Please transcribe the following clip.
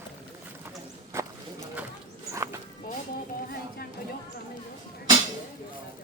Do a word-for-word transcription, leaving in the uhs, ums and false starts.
บอบอบอให้ช่างเขายกเราไม่ยก